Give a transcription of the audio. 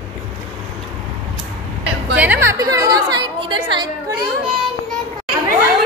ज़ैनब आप भी खड़े हो जाओ साइड, इधर साइड खड़ी हो।